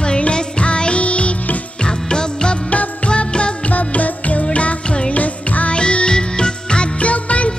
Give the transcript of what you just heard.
फणस आई, आप ब ब ब ब ब ब केवढा फणस आई. आजोबांचा.